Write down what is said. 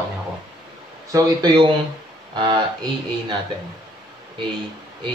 Ako. So, ito yung AA natin. AA.